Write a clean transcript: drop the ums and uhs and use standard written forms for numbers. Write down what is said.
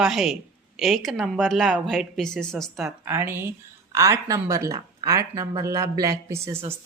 आहे, 1 नंबरला white pieces असतात आणि 8 नंबरला ब्लॅक पीसेस असतात.